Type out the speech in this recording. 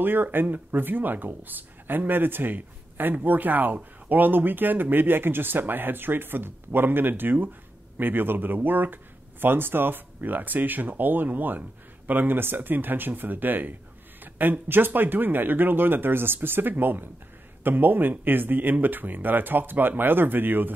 Earlier and review my goals and meditate and work out. Or on the weekend, maybe I can just set my head straight for what I'm going to do. Maybe a little bit of work, fun stuff, relaxation, all in one. But I'm going to set the intention for the day. And just by doing that, you're going to learn that there is a specific moment. The moment is the in-between that I talked about in my other video, the